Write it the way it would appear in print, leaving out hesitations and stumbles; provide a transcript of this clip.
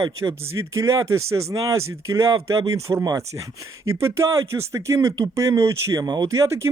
От звідкиля ти все знаєш, звідкиля в тебе інформація. І питають ось такими тупими очима. От я таким.